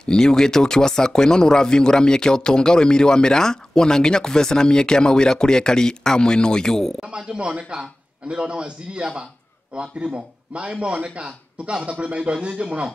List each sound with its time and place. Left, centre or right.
0.0 s speech: centre
7.0 s a man's voice: right